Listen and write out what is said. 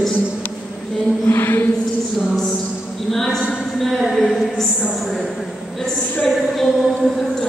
Then he breathed his last. United with Mary in suffering, let us pray for all who have died.